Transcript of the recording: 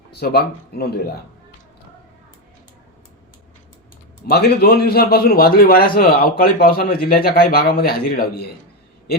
सहभाग नोंदविला. मागील 2 दिवसांपासून वादळी वाऱ्यासह अवकाळी पावसानं जिल्ह्याच्या काही भागामध्ये हजेरी लावली आहे.